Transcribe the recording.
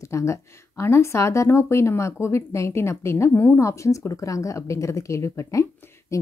கொடுத்துட்டாங்க. ஆனால் சாதாரணமாக போய் நம்ம கோவிட்-19 அப்படின்னா 3 ஆப்ஷன்ஸ் கொடுக்குறாங்க அப்படிங்கிறது கேள்விப்பட்டேன். நீங்கள்.